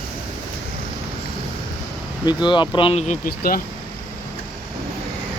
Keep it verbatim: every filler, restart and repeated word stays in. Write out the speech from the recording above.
మీకు అప్రాన్లు చూపిస్తా.